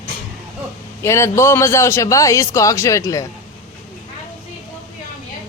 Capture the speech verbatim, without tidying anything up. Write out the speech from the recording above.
એને તો બહુ મજા આવશે બા, ઈસકો હાંકશો એટલે.